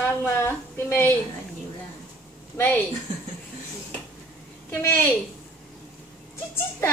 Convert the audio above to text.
Mà Kimi. Nhiều ra. Mi. Kimi. Chít chít.